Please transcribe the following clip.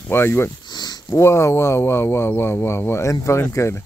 וואי וואי. וואו וואו וואו וואו וואו וואו וואו, אין דברים כאלה.